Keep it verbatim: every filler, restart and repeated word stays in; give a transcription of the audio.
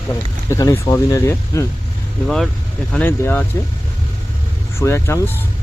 এখানে সয়াবিনের ইয়ে। হুম এবার এখানে দেয়া আছে সোয়া চাংস।